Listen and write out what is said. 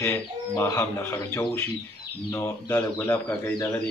ماښام له خرچه وشي. نو دا د ګلاب کاکای دغه دی.